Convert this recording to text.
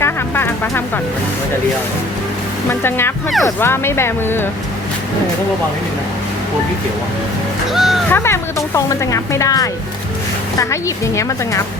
กล้าทำป่ะอ่ะป้าทำก่อน มันจะเลี้ยว มันจะงับถ้าเกิดว่าไม่แบมือ ต้องระวังนิดนึงนะคนที่เขียวอ่ะ ถ้าแบมือตรงๆมันจะงับไม่ได้ แต่ถ้าหยิบอย่างเงี้ยมันจะงับ